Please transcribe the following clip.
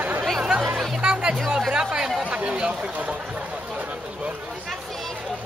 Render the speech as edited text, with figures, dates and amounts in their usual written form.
Kita udah jual berapa yang kotak ini?